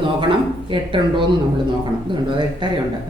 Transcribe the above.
നോക്കണം, 8 ഉണ്ടോയെന്ന് നമ്മൾ നോക്കണം. ഇത് കണ്ടോ, അത് 8.5 ഉണ്ട്.